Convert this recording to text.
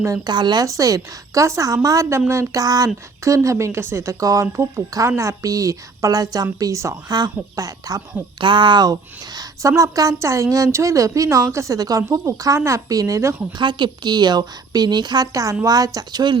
เนินการและเสร็จ ก็สามารถดำเนินการขึ้นทะเบียนเกษตรกรผู้ปลูกข้าวนาปี ประจำปี 2568/69 สำหรับการจ่ายเงินช่วยเหลือพี่น้องเกษตรกรผู้ปลูกข้าวนาปีในเรื่องของค่าเก็บเกี่ยว ปีนี้คาดการณ์ว่าจะช่วย